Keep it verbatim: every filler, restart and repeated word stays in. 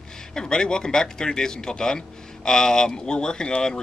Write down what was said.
Hey everybody, welcome back to thirty Days Until Done. Um, we're working on